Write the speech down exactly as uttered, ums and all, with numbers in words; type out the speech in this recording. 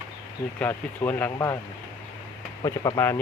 บรรยากาศที่สวนหลังบ้าน ก็จะประมาณนี้.